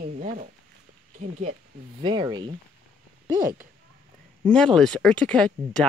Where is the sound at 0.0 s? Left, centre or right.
Right.